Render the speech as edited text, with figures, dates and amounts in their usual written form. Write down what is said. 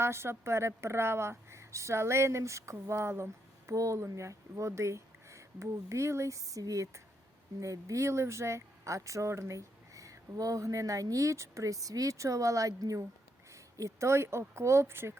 Наша переправа шаленим шквалом полум'я й води. Був білий світ, не білий вже, а чорний. Вогнена ніч присвічувала дню, і той окопчик.